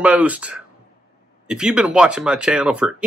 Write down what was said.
Most, if you've been watching my channel for